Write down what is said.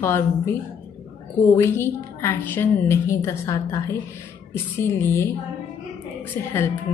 Verb भी कोई action नहीं दर्शाता है, इसीलिए उसे हेल्पिंग।